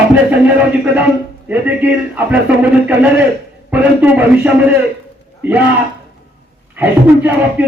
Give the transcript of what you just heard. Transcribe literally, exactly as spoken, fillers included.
आपले संजयरावजी कदम हे देखील आपल्या संबोधित करणार आहेत, परंतु भविष्यामध्ये या हायस्कूलच्या बाबतीत.